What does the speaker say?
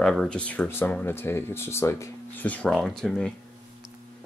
Forever just for someone to take. It's just like, it's just wrong to me.